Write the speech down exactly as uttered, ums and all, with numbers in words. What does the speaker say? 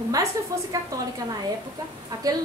Por mais que eu fosse católica na época, aquele